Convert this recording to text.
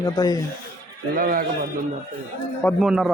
13.5. 13.5.